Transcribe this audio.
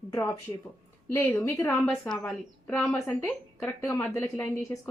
Drop shape. లేదు మీకు rhombus కావాలి, రాంబస్ అంటే కరెక్ట్గా మధ్యలోకి లైన్ తీసేసుకొని.